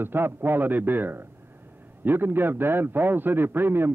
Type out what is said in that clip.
Top quality beer. You can give Dad Falls City Premium.